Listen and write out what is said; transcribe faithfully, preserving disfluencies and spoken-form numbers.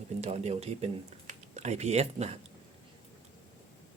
เป็นจอ Dell ที่เป็น ไอ พี เอส นะฮะ